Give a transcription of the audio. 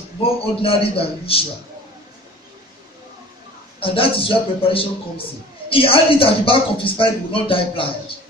More ordinary than usual. And that is where preparation comes in. He had it at the back of his mind, he will not die blind.